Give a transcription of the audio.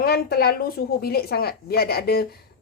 Terlalu suhu bilik sangat. Biar dia ada.